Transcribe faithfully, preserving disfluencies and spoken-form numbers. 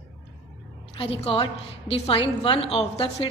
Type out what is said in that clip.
A record define one of the field.